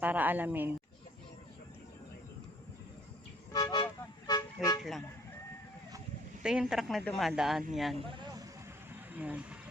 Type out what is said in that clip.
Para alamin. Wait lang. Ito yung truck na dumadaan yan. Yan.